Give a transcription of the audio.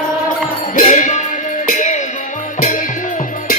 Jai Baladev.